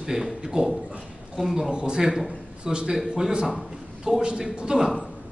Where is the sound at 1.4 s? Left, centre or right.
Centre.